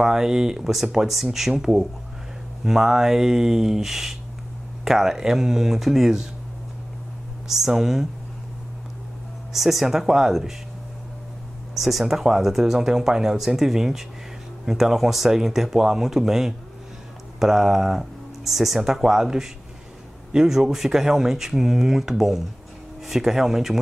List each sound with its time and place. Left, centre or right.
0.0 s speech: centre
7.4 s speech: centre
9.5 s speech: centre
11.8 s speech: centre